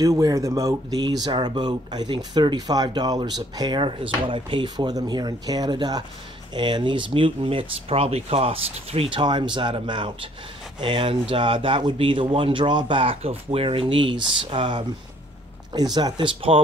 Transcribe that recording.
Do wear them out. These are about, I think, $35 a pair is what I pay for them here in Canada. And these Mutant Mittz probably cost 3 times that amount. And that would be the one drawback of wearing these, is that this palm